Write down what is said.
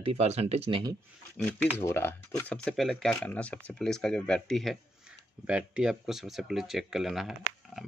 Percentage नहीं increase हो रहा है। तो सबसे पहले क्या करना है, सबसे पहले इसका जो बैटरी है, बैटरी आपको सबसे पहले चेक कर लेना है।